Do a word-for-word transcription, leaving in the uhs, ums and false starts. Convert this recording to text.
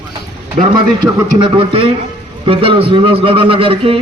ధర్మదీక్షకు వచ్చినటువంటి పెద్దలు శ్రీనివాస్ గౌడన్న గారికి.